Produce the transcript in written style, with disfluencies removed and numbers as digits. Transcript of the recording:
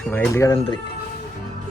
Wild card entry.